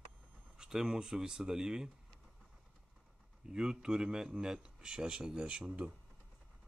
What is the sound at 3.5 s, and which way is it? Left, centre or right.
A man's voice, centre.